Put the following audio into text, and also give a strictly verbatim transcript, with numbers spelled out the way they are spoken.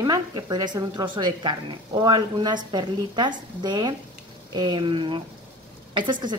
Animal, que podría ser un trozo de carne o algunas perlitas de eh, estas que se